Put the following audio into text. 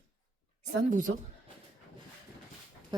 Санвузол.